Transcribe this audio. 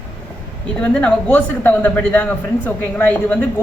இது வந்து நம்ம கோஸுக்கு தகுந்தபடி தாங்க ஃப்ரெண்ட்ஸ், ஓகேங்களா? இது வந்து.